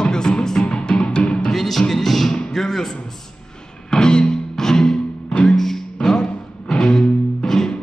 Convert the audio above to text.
Yapıyorsunuz? Geniş geniş gömüyorsunuz. 1, 2, 3, 4, 1, 2.